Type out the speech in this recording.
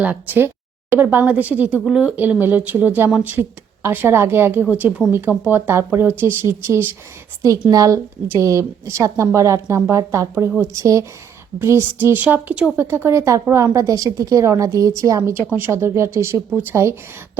লাগছে। এবার বাংলাদেশের ঋতুগুলো এলোমেলো ছিল, যেমন শীত আসার আগে আগে হচ্ছে ভূমিকম্প, তারপরে হচ্ছে শীত শেষ সিগন্যাল যে 7 নাম্বার 8 নাম্বার, তারপরে হচ্ছে বৃষ্টি, সব কিছু উপেক্ষা করে তারপরও আমরা দেশের দিকে রওনা দিয়েছি। আমি যখন সদরঘাট এসে পৌঁছাই।